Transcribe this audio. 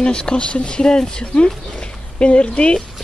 Nascosto in silenzio. Venerdì.